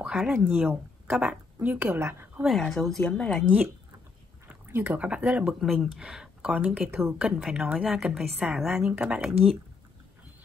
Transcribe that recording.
Khá là nhiều. Các bạn như kiểu là không phải là giấu giếm mà là nhịn. Như kiểu các bạn rất là bực mình, có những cái thứ cần phải nói ra, cần phải xả ra nhưng các bạn lại nhịn.